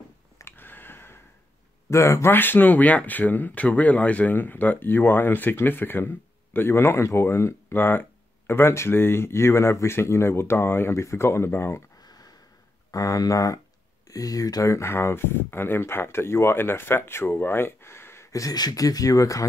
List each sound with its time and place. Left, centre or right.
0.4 s a sound: left
1.9 s speech: left
2.3 s speech: left
12.0 s a sound: left
12.9 s speech: left
14.7 s speech: left
18.3 s speech: left